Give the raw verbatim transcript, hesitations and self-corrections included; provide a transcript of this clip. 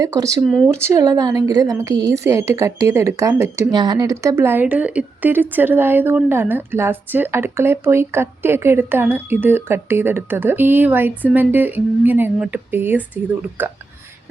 കുറച്ച് മൂർച്ചയുള്ളതാണെങ്കിൽ നമുക്ക് ഈസി ആയിട്ട് കട്ട് ചെയ്തെടുക്കാൻ പറ്റും. ഞാനെടുത്ത ബ്ലേഡ് ഇത്തിരി ചെറുതായതുകൊണ്ടാണ് ലാസ്റ്റ് അടുക്കളയിൽ പോയി കത്തിയൊക്കെ എടുത്താണ് ഇത് കട്ട് ചെയ്തെടുത്തത്. ഈ വൈറ്റ് സിമെൻറ്റ് ഇങ്ങനെ അങ്ങോട്ട് പേസ്റ്റ് ചെയ്ത് കൊടുക്കുക.